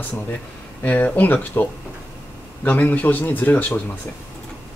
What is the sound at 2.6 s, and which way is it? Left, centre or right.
Speech, left.